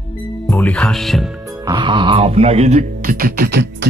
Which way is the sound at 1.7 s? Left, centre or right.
Centre.